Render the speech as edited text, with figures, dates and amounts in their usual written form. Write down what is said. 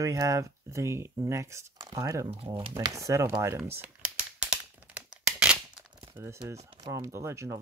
We have the next item, or next set of items. So this is from The Legend of